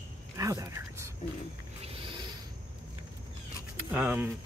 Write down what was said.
Ow, that hurts.